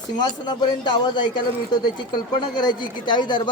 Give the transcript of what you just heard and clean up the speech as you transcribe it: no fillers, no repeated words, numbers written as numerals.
सिंहासनापर्यंत आवाज ऐकायला मिळतो. त्याची कल्पना करायची की त्यावेळी दरबार.